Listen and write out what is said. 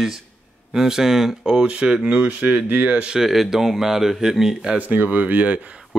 You know what I'm saying? Old shit, new shit, DS shit, it don't matter. Hit me at Sneaker for VA.